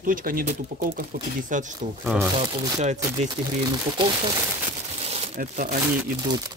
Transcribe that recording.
Штучка, они идут в упаковках по 50 штук. Это получается 200 гривен упаковка. Это они идут.